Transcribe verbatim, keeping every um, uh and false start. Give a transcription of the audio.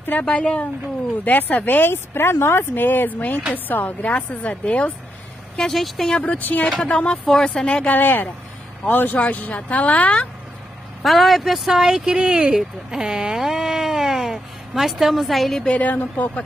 Trabalhando dessa vez pra nós mesmos, hein, pessoal? Graças a Deus que a gente tem a Brutinha aí pra dar uma força, né, galera? Ó, o Jorge já tá lá. Fala oi, pessoal aí, querido. É, nós estamos aí liberando um pouco.